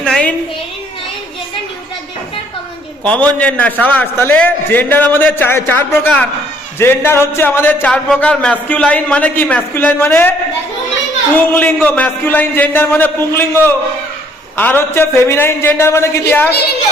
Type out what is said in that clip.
Nine. Feminine gender, neuter gender, common gender. Common gender, সাবাস। তাহলে gender আমাদের চার প্রকার। জেন্ডার হচ্ছে আমাদের চার প্রকার। ম্যাসকিউলাইন মানে কি? ম্যাসকিউলাইন মানে পুংলিঙ্গ। ম্যাসকিউলাইন জেন্ডার মানে পুংলিঙ্গ। আর হচ্ছে ফেমিনাইন জেন্ডার মানে কি তিয়াস?